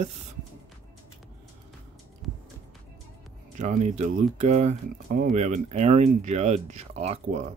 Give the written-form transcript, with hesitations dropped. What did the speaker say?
Johnny DeLuca. And, oh, we have an Aaron Judge Aqua.